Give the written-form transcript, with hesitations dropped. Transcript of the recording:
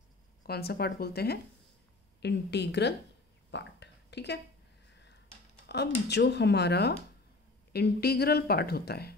कौन सा पार्ट बोलते हैं? इंटीग्रल पार्ट, ठीक है। अब जो हमारा इंटीग्रल पार्ट होता है।